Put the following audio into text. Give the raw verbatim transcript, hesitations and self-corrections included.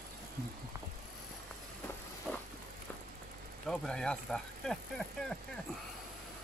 Dobra jazda.